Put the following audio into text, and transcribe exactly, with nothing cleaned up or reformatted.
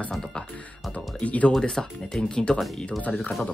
さんとか、あと移動でさ、ね、転勤とかで移動される方と